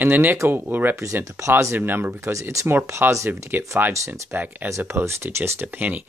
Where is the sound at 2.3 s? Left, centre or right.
Right.